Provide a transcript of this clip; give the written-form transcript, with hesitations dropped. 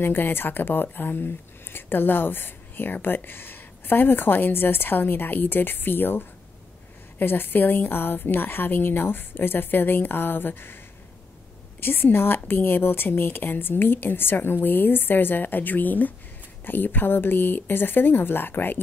I'm going to talk about the love here, but Five of Coins does tell me that you did feel. There's a feeling of not having enough. There's a feeling of just not being able to make ends meet in certain ways. There's a dream that you probably, there's a feeling of lack, right?